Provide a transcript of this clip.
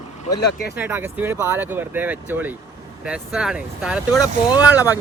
ഒരു ലൊക്കേഷനായിട്ട് അഗസ്ത്യമേട് പാലൊക്കെ വെറുതെ വെച്ചോളി, രസമാണ്. സ്ഥലത്തൂടെ പോകാനുള്ള ഭംഗി.